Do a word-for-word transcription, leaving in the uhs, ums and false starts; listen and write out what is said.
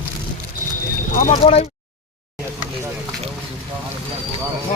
આમાં કોણ આવ્યું?